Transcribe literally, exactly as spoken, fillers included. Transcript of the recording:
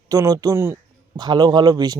নতুন ভালো ভালো।